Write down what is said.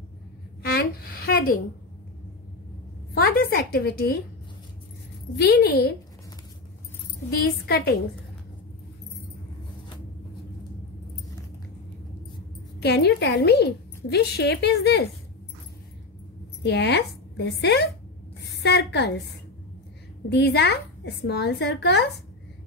and heading. For this activity, we need these cuttings. Can you tell me which shape is this? Yes, this is circles. These are small circles.